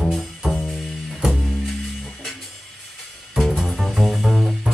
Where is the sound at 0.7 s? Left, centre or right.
Centre.